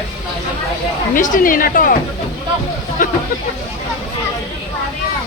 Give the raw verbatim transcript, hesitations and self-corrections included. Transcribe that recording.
মিষ্টি নেই না টক?